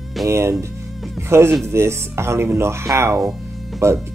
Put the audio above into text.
And because of this, I don't even know how, but